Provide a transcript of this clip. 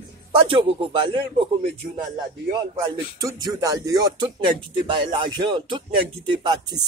Badio poko pale, li poko met jounal la deyò, li pral met tout jounal deyò, tout nèg ki te bay lajan, tout nèg ki te patisipe.